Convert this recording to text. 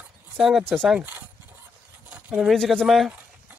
सांग, अच्छा सांग। अरे म्युझिक मा।